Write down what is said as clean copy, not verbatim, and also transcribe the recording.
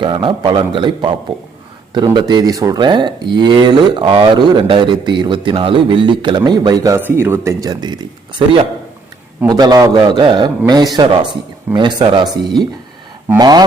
பலன்களை பார்ப்போம். திரும்ப தேதி சொல்றேன், 7/6/2024 வெள்ளிக்கிழமை, வைகாசி 25ஆம் தேதி. சரியா? முதலாவதாக மேஷ ராசி. மேஷ ராசி.